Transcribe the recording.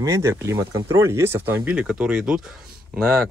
Медиа, климат-контроль. Есть автомобили, которые идут на